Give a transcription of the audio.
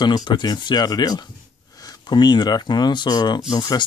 Den upphöjt till en fjärdedel. På miniräknaren så de flesta.